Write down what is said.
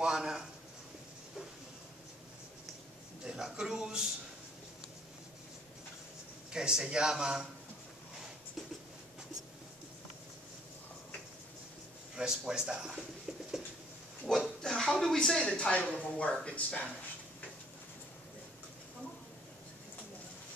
Juana de la Cruz, que se llama Respuesta A. How do we say the title of a work in Spanish?